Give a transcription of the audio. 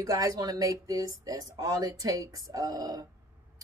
You guys want to make this, that's all it takes.